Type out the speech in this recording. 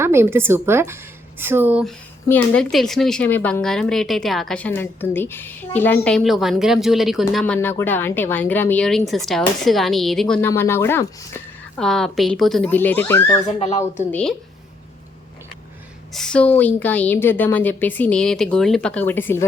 మేమైతే super. So మీ అందరికీ తెలిసిన విషయమే, బంగారం రేట్ అయితే ఆకాశాన్ని అంటుతుంది. ఇలాంటి టైంలో 1 గ్రామ్ జ్యువెలరీ కొందామన్నా కూడా, అంటే 1 gram ear rings, studs కానీ ఏది కొందామన్నా కూడా పేలిపోతుంది. బిల్ అయితే 10,000 అలా అవుతుంది. సో ఇంకా ఏం చేద్దామని చెప్పేసి నేనైతే గోల్డ్ని పక్కకు పెట్టి సిల్వర్.